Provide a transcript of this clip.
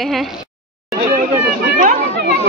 हैं।